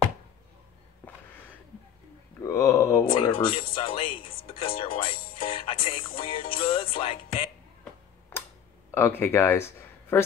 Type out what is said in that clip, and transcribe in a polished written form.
Oh, whatever. Chips are Lay's because they're white. I take weird drugs like... Okay, guys. First